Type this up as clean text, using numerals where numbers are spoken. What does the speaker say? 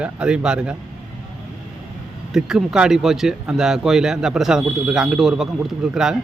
அதையும் பாருங்கள். திக்கு முக்காடி போச்சு அந்த கோயிலை. அந்த பிரசாதம் கொடுத்துக்கிட்டு இருக்காங்க. அங்கிட்டு ஒரு பக்கம் கொடுத்துக்கிட்டு இருக்கிறாங்க.